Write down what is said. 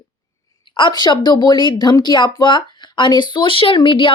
અપશબ્દો બોલી ધમકી આપવા અને સોશિયલ મીડિયા.